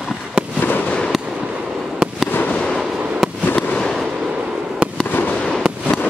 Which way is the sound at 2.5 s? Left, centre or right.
Centre.